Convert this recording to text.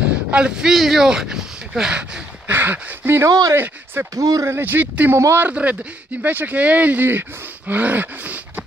Al figlio minore, seppur legittimo, Mordred, invece che egli.